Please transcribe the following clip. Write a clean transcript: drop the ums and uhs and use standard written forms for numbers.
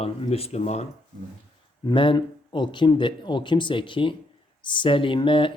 Müslüman. Men o kimse ki selime.